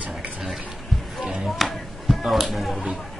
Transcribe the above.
Attack Attack game. Oh wait, no, that'll be.